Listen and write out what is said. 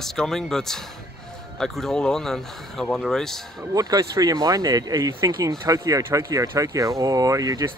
It's coming, but I could hold on and I won the race. What goes through your mind there? Are you thinking Tokyo, Tokyo, Tokyo, or are you just